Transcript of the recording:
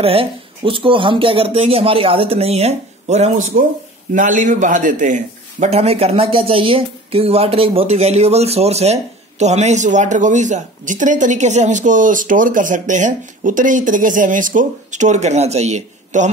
है उसको हम क्या करते हैं कि हमारी आदत नहीं है और हम उसको नाली में बहा देते हैं। बट हमें करना क्या चाहिए, क्योंकि वाटर एक बहुत ही वैल्यूएबल सोर्स है, तो हमें इस वाटर को भी जितने तरीके से हम इसको स्टोर कर सकते हैं उतने ही तरीके से हमें इसको स्टोर करना चाहिए। तो हम।